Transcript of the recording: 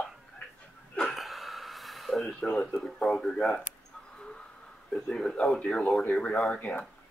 I just realized that the Kroger guy. It's even, oh dear Lord, here we are again.